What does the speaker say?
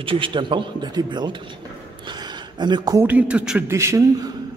Jewish temple that he built. And according to tradition,